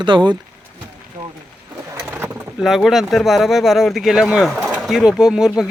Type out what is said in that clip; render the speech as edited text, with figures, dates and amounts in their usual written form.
आहोत. लागवड अंतर 12 बाय 12वरती केल्यामुळं ही रोपं मोरपंखी.